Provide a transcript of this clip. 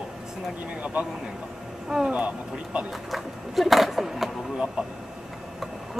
つなぎ目がバグんねんか。だからもうトリッパでいい。トリッパですね。もうロブアッパでいい。